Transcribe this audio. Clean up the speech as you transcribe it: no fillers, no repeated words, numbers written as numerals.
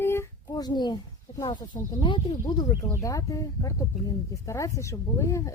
Кожні 15 см буду викладати картоплинки, старатися, щоб були.